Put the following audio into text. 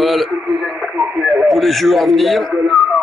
Pour les jours à venir.